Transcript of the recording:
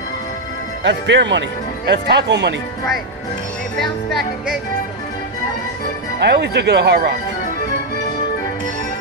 That's beer money. That's taco money. Right. They bounced back and gave you some. I always do good at Hard Rock.